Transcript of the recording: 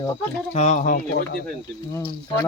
હા.